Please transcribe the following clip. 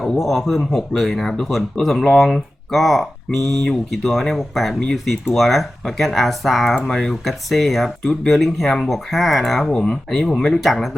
Overall เพิ่ม 6 เลยนะครับทุกคน ตัวสำรองก็มีอยู่กี่ตัวเนี่ยบวก8มีอยู่ 4 ตัวนะมาแกนอาซาครับมาริโอกัตเซ่ครับจูดเบลลิงแฮมบวก5นะครับผม อันนี้ผมไม่รู้จักนะ